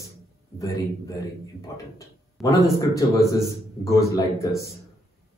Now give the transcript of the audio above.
Very, very important. One of the scripture verses goes like this.